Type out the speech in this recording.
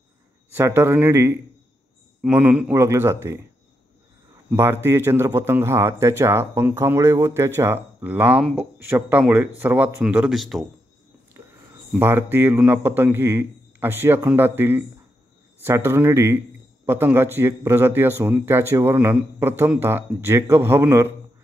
सॅटर्निडी म्हणून ओळखले जाते. भारतीय चंद्रपतंग हा त्याच्या पंखामुळे व त्याच्या लांब शेपटामुळे सर्वात सुंदर दिसतो. भारतीय लुना पतंग ही आशिया खंडातील सॅटर्निडी पतंगाची एक प्रजाती असून त्याचे वर्णन प्रथमतः जेकब हबनर.